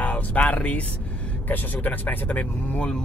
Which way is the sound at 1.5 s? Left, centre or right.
Left.